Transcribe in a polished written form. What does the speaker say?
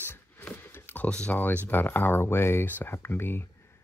Closest Ollie's is about an hour away, so I happen to be